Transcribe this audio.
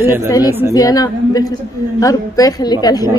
لاباس عليك؟ مزيانه بخير، ربي يخليك الحبيب.